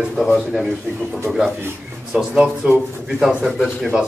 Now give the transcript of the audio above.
Stowarzyszenia Miłośników Fotografii w Sosnowcu. Witam serdecznie Was.